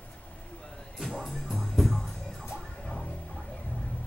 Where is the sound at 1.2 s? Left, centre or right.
Centre.